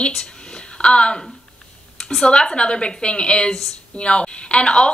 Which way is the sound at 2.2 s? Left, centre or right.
Left.